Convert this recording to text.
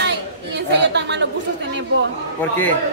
Ay, ¿y en serio tan malos gustos tenés vos? ¿Por qué?